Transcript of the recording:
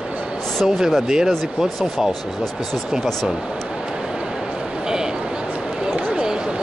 São verdadeiras e quantas são falsas das pessoas que estão passando? É, boa pergunta.